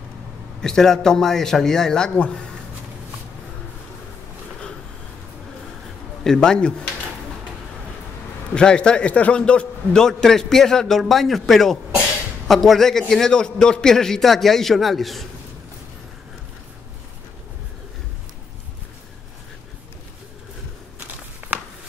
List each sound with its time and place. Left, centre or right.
0.6 s a man's voice: centre
6.2 s a man's voice: centre
8.5 s a man's voice: centre
10.0 s a man's voice: centre
21.4 s a sound: right